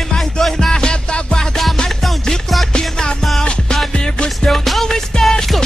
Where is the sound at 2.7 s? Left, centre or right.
Left.